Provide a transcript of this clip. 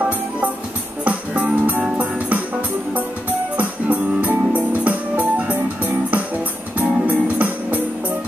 (no speech)